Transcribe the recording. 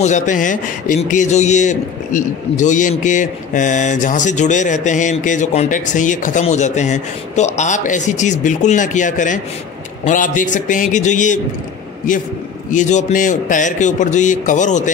हो जाते हैं, इनके जो ये इनके जहाँ से जुड़े रहते हैं, इनके जो कॉन्टैक्ट्स हैं ये ख़त्म हो जाते हैं। तो आप ऐसी चीज़ बिल्कुल ना किया करें। और आप देख सकते हैं कि जो ये जो अपने टायर के ऊपर जो ये कवर होते